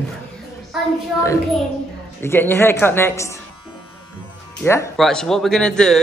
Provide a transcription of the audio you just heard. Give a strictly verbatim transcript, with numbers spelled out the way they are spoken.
I'm jumping. You're getting your hair cut next. Yeah? Right, so what we're gonna do